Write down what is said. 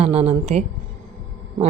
అన్నాను అంతే. మా